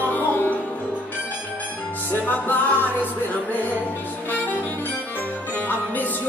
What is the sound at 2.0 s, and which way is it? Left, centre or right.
Music, left.